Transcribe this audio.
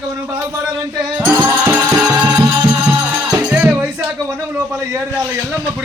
వనం బాగుపడాలంటే ఇదే వైశాఖ వనం లోపల ఏడుదాల ఎల్లమ్మ గుడి.